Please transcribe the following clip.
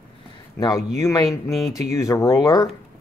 Now you may need to use a ruler.